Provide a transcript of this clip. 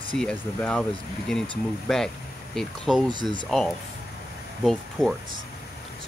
See, as the valve is beginning to move back, it closes off both ports.